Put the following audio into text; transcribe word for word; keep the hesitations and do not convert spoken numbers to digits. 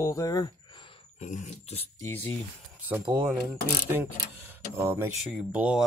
There. Just easy, simple, and then think, think. Uh, make sure you blow